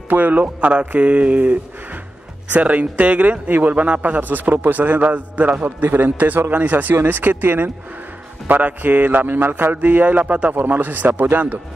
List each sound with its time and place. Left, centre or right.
0.1 s a man's voice: right
0.7 s a man's voice: right
8.5 s a man's voice: right